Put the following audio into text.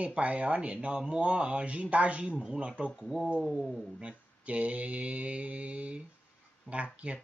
Pais nim no muab zib ntab zib muv los rau kuv no ces nqa kiag.